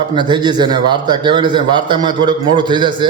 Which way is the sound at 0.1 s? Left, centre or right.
Centre.